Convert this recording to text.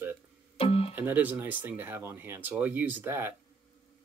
Bit. And that is a nice thing to have on hand. So I'll use that.